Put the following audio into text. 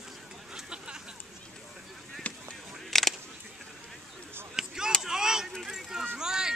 Let's go! Oh! Right.